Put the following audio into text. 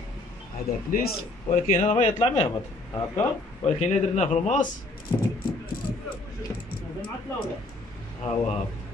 هذا plus، ولكن هنا ما يطلع ما يهبط هكا، ولكن الا درناه في ال masse ها هو هابط.